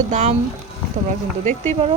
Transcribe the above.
দাম তোমরা কিন্তু দেখতেই পারো।